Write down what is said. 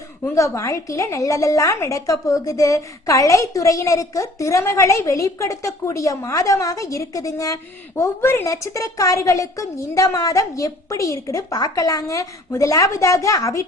உங்க வாழ்க்கையில நல்லதெல்லாம் நடக்க போகுது. கலைத்துறையினருக்கு திறமைகளை வெளிப்படுத்தக்கூடிய மாதமாக இருக்குதுங்க. ஒவ்வொரு நட்சத்திரக்காரர்களுக்கும் இந்த மாதம் எப்படி இருக்குன்னு பார்க்கலாங்க. முதலாவதாக.